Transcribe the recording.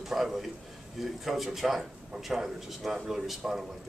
Privately, he said, Coach, I'm trying. They're just not really responding like